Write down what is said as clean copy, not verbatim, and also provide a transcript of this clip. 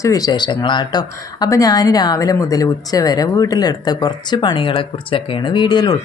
വിശേഷങ്ങളാട്ടോ. അപ്പോൾ ഞാൻ രാവിലെ മുതൽ ഉച്ച വരെ വീട്ടിലെടുത്ത കുറച്ച് പണികളെക്കുറിച്ചൊക്കെയാണ് വീഡിയോയിൽ.